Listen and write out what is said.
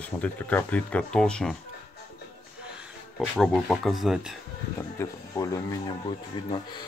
Смотрите, какая плитка толще. Попробую показать. Так, где-то более-менее будет видно.